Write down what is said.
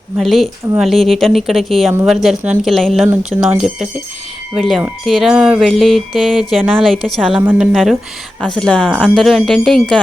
మళ్ళీ మళ్ళీ రిటర్న్ ఇక్కడికి అమ్మవారి దర్శనానికి లైన్లో నుంచుందాం అని చెప్పేసి వెళ్ళాము. తీరా వెళ్ళితే జనాలు అయితే చాలామంది ఉన్నారు. అసలు అందరూ ఏంటంటే ఇంకా.